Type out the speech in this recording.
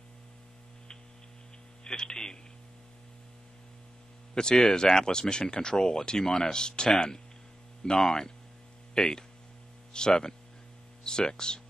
15. This is Atlas Mission Control at T minus 10, 9, 8, 7, 6.